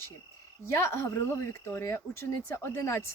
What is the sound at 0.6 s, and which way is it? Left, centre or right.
Speech, left.